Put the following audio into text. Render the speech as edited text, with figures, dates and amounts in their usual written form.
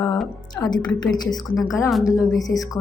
అది ప్రిపేర్ చేసుకున్నాం కదా, అందులో వేసేసుకోండి.